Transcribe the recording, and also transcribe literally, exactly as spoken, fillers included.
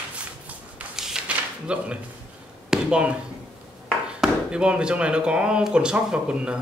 Rộng này, đi bom này. Đi bom thì trong này nó có quần sóc và quần.